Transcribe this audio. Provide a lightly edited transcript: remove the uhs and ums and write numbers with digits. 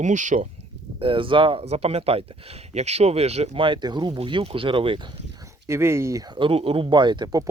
Тому що, запам'ятайте, якщо ви маєте грубу гілку, жировик, і ви її рубаєте.